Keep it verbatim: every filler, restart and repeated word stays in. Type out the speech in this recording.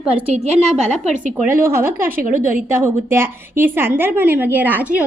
ಪರಿಸ್ಥಿತಿಯನ್ನು ಬಲಪಡಿಸಿಕೊಳ್ಳಲು ಅವಕಾಶಗಳು ದೊರೀತಾ ಹೋಗುತ್ತೆ. ಈ ಸಂದರ್ಭ ನಿಮಗೆ ರಾಜಯೋಗ.